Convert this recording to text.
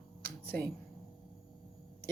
Цей.